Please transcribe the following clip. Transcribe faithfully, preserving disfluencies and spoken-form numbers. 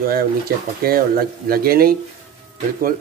जो है नीचे पके और लग, लगे नहीं बिल्कुल।